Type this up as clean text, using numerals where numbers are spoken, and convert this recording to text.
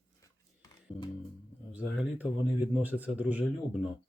Взагалі-то вони відносяться дружелюбно.